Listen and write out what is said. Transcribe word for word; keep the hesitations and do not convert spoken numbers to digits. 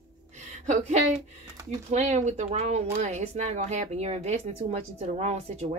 Okay? You playing with the wrong one. It's not gonna happen. You're investing too much into the wrong situation.